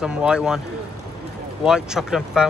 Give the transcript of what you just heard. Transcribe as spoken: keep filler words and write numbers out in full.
Some white one. White chocolate.